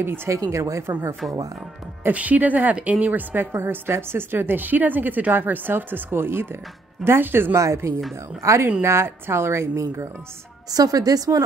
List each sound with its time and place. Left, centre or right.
0.0 s a woman's voice: right
0.3 s speech: right
2.0 s a woman's voice: right
7.5 s speech: right
8.8 s speech: right
10.7 s a woman's voice: right